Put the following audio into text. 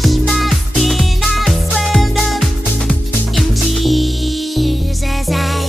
My skin, I swelled up in tears as I.